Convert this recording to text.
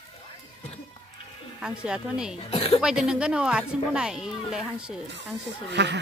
हांसोआथ' नै थगायदों नोंगोन। आथिंखौ नाय, इलाय हांसो हांसोसो बेयो।